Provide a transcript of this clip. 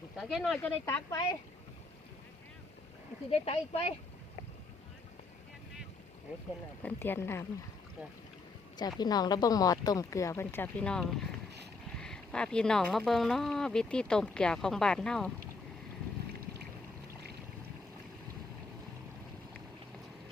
ตักแค่น้อยจะได้ตักไป สิได้ตักอีกไป โอ้เทียนน้ำ เพิ่นเตียนน้ำจ้าพี่น้องแล้วเบิ่งหมอต้มเกลือเพิ่นจ้าพี่น้อง พาพี่น้องมาเบิ่งเนาะวิธีต้มเกลือของบ้านเฮา